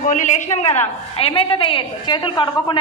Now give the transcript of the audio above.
గోళీలు వేసినాం కదా, ఏమవుతుంది? చేతులు కడుక్కోకుండా.